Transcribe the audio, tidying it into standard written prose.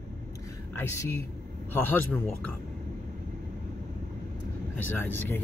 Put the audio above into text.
I see her husband walk up. I said, I just gonna